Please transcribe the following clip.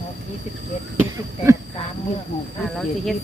27 28 3 มื้อ เราสิเฮ็ด